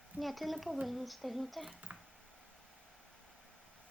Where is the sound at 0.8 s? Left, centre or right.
Centre.